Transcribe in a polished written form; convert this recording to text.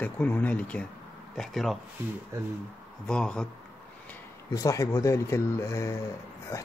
تكون هنالك احتراق في الضاغط، يصاحب ذلك.